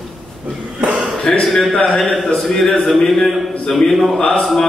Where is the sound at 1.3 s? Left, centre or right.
Left.